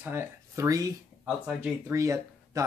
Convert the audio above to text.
3, outside J3 at.